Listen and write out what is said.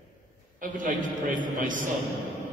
I would like to pray for my son.